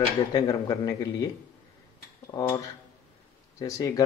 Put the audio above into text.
रख देते हैं गर्म करने के लिए। और जैसे ही गर्म।